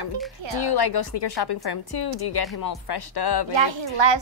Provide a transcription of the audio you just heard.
Do you like go sneaker shopping for him too? Do you get him all freshed up? Yeah, he loves